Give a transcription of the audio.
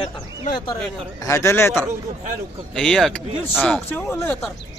ليطر. هذا ليتر ياك. ديال الشوك تا هو ليطر.